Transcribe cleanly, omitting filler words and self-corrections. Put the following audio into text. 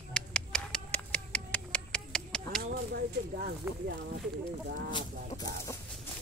আমার বাড়িতে গাছ দেখলে আমার গাছ আর গাছ।